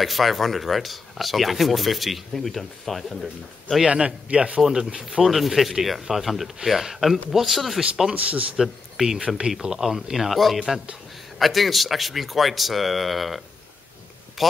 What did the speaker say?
Like 500, right? Something, yeah, I think 450. I think we've done 500. Oh yeah, no, yeah, 400, 450, yeah. 500. Yeah. What sort of response has there been from people on, you know, at the event? I think it's actually been quite